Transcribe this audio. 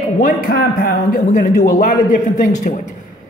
One compound, and we're going to do a lot of different things to it.